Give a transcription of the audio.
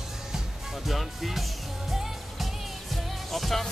Fra Bjørn Peace. Optager du?